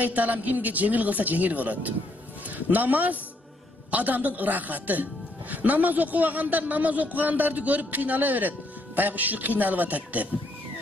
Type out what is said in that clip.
Таалам кимге жеңил кылса, жеңил болот. Намаз адамдын ырахаты. Намаз окубагандар намаз окугандарды көрүп кыйнала берет, байкуш кыйналып атат деп.